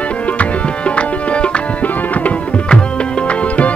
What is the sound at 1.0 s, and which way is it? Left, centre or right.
Tabla, left.